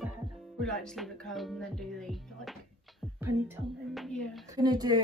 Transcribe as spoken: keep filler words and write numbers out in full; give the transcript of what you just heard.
We like just leave it curled and then do the like ponytail moment. Yeah. I'm gonna do.